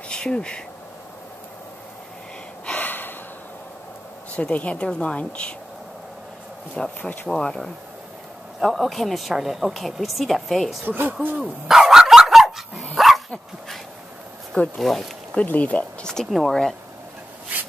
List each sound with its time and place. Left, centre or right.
0.1 s speech: centre
2.6 s gasp: left
4.4 s a woman's voice: left
6.7 s speech: centre
8.5 s a woman's voice: centre
10.9 s speech: right
11.6 s dog: centre
14.8 s a woman's voice: centre
15.3 s a woman's voice: left
16.3 s a woman's voice: centre